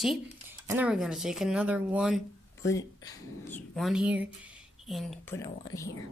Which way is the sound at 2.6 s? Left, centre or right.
Centre.